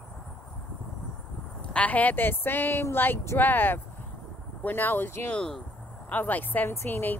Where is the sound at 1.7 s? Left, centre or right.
Centre.